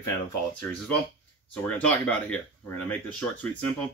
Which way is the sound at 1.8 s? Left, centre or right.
Centre.